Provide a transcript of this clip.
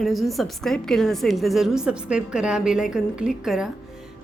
आणि अजून सबस्क्राईब केलं नसेल तर जरूर सबस्क्राईब करा, bell icon click करा.